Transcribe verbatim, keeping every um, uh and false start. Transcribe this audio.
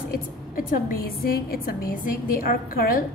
It's it's amazing. It's amazing. They are curl.